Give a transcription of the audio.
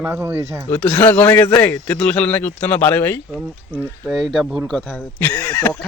কমে গেছে। উত্তেজনা কমে গেছে? তেঁতুল খেলে নাকি উত্তেজনা বাড়ে ভাই? এইটা ভুল কথা। টক।